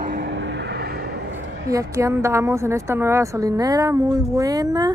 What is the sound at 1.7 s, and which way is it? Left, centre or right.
Speech, centre.